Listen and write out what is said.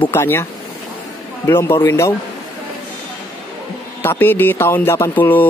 Bukannya belum power window. Tapi di tahun 80.